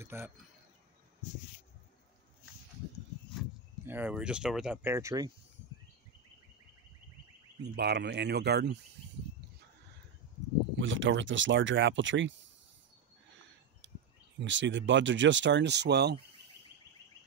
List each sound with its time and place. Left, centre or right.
0.0 s speech: centre
3.8 s speech: centre
7.6 s speech: right
10.8 s speech: right
14.4 s speech: right